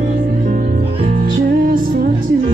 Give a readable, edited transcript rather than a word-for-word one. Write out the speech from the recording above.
Just for two.